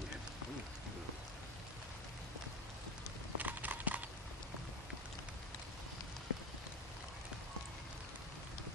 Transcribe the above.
(no speech)